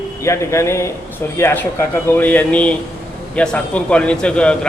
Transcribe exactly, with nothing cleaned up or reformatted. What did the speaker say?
या ठिकाणी स्वर्गीय अशोक काका गवळे यांनी या सातपूर कॉलनीचं ग.